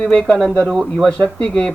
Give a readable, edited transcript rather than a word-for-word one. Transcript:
ವಿವೇಕಾನಂದರು ಯುವ ಶಕ್ತಿಗೆ.